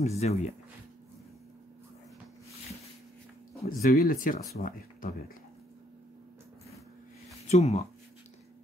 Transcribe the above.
الزاوية F، الزاوية التي رأسها F بطبيعة الحال. ثم.